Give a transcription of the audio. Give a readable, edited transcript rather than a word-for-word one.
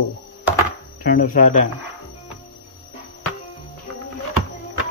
Turned upside down.